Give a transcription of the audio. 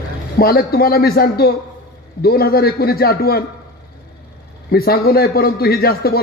मालक, तुम्हाला मी सांगतो, 2019ची आठवण मी सांगू नये, परंतु ही जास्त.